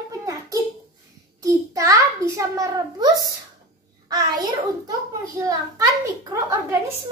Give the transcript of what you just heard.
Penyakit. Kita bisa merebus air untuk menghilangkan mikroorganisme.